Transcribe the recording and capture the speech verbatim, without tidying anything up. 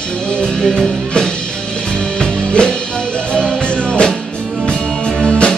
So good. Get my lovin' on the run.